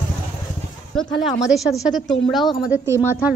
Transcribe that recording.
তাহলে আমাদের সাথে সাথে তোমরাও আমাদের তেমাথার।